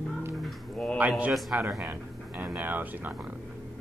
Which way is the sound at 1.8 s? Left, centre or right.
Right.